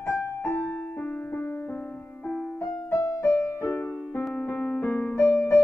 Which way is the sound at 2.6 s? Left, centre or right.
Left.